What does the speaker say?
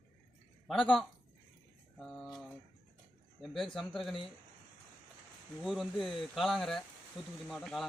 வணக்கம். என் பேர் சமுத்திரகனி. எங்கள் ஊர் வந்து காலாங்கரை, தூத்துக்குடி மாவட்டம்.